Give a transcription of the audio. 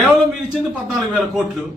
కేవలం మీరు ఇచ్చింది 14,000 కోట్లు.